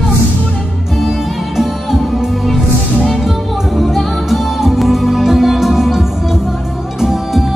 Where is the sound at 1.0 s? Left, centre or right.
Centre.